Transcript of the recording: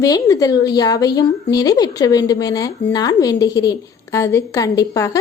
வேண்டுதல் யாவையும் நிறைவேற்ற வேண்டும் என நான் வேண்டுகிறேன். அது கண்டிப்பாக.